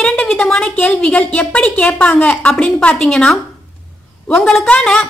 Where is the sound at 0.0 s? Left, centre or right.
Centre.